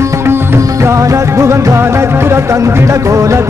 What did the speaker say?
ஞானகுகன் கானக்குரல் தந்திட கோல.